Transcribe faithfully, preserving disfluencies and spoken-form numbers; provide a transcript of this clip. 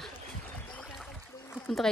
Pupunta kayo.